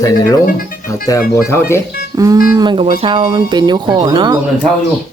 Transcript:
ใส่ในลงแต่บ่เท่าเจ๊ มันก็บ่เซามันเป็นอยู่ข้อเนาะ รวมนั่นเท่าอยู่